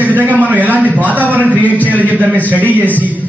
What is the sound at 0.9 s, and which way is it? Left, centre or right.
A man's voice, right.